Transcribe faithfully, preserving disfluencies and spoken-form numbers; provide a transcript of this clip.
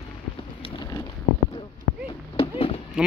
No.